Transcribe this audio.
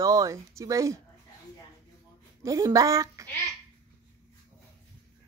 Ôi, Chibi. Get him back.